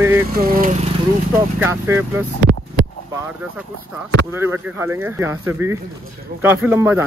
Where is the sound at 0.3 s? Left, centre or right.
Right.